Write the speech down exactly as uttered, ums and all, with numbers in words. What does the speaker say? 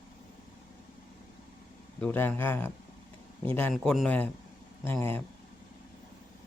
ดูด้านข้างครับ มีด้านก้นด้วยครับนั่นไงครับ